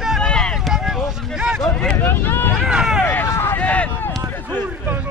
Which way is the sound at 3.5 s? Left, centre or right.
Left.